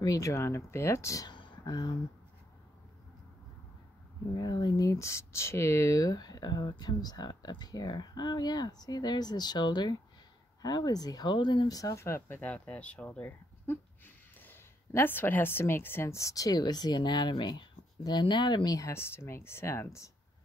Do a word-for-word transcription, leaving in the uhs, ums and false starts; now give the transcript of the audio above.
Redrawn a bit. Um, he really needs to, oh, it comes out up here. Oh yeah, see, there's his shoulder. How is he holding himself up without that shoulder? That's what has to make sense too, is the anatomy. The anatomy has to make sense.